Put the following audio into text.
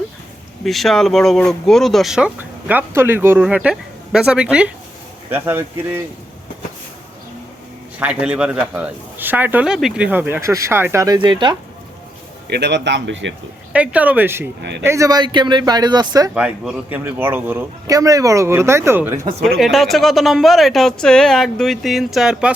বিশাল বড় বড় গরু দর্শক, গাবতলির গরুর হাটে। বেচা বিক্রি? বেচা বিক্রি 60 হলে পরে বেচা যায়। 60 হলে বিক্রি হবে, 160। আর এই যে এটা? এটা আবার দাম বেশি একটু। একটারও বেশি। হ্যাঁ, এই যে ভাই কেমনে বাইরে যাচ্ছে? ভাই গরু কেমনি বড় গরু। কেমনেই বড় গরু, তাই তো? ছোট। এটা হচ্ছে কত নম্বর? এটা হচ্ছে 1 2 3 4 5।